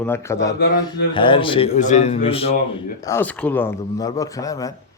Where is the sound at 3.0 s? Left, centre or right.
Centre.